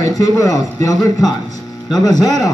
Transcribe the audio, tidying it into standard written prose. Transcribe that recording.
In favor of the Overcons. Number 0.